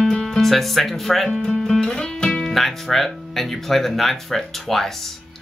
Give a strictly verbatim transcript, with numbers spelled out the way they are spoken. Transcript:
So second fret, ninth fret, and you play the ninth fret twice.